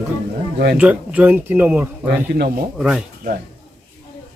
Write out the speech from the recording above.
Jayanti Nomo. Jayanti Nomo Rai. Rai.